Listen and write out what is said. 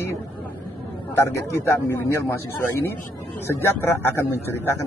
Target kita milenial mahasiswa ini sejahtera akan menceritakan.